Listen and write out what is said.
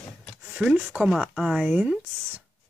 5,1.